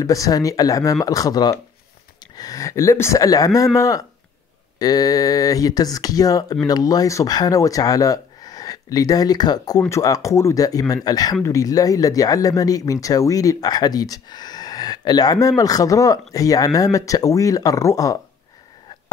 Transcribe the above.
ألبساني العمامة الخضراء. لبس العمامة هي تزكية من الله سبحانه وتعالى، لذلك كنت أقول دائما الحمد لله الذي علمني من تأويل الأحاديث. العمامة الخضراء هي عمامة تأويل الرؤى.